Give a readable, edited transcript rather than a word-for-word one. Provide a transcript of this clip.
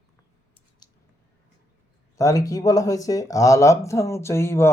তাহলে কি বলা হয়েছে? আলব্ধং চৈব।